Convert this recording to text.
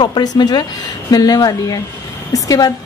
Proper इसमें जो है मिलने वाली है। इसके बाद।